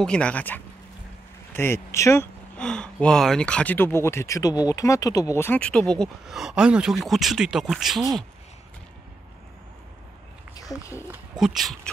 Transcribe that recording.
고기 나가자. 대추. 와, 아니 가지도 보고 대추도 보고 토마토도 보고 상추도 보고. 아니 나 저기 고추도 있다. 고추. 저기. 고추.